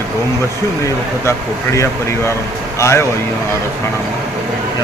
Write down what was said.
ગોમ વસ્યું ને એ વખત આ કોટડિયા પરિવાર આવ્યો અહીંયા આ રસાણામાં.